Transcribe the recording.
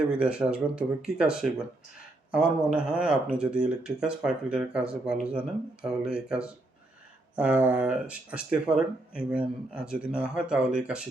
বিদেশে আসবেন, তবে কী কাজ শিখবেন? আমার মনে হয় আপনি যদি ইলেকট্রিক কাজ, পাইপ ফিল্টারের কাজ ভালো জানেন, তাহলে এই কাজ আসতে পারেন। ইভেন আর যদি না হয় তাহলে এই কাজ।